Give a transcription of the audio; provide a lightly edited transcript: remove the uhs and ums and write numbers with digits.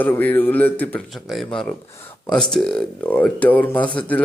വീടുകളിലെത്തി pension കൈമാറും. October മാസത്തിൽ.